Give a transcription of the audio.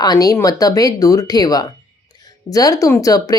आणि मतभेद दूर ठेवा. जर तुमचं प्रेम.